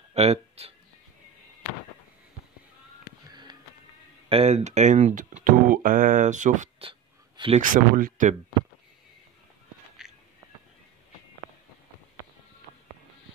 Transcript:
At end to a soft flexible tip.